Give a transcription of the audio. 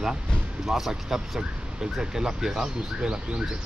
Y más aquí está, pues, que es la Piedad, municipio de La Piedad, Michoacán.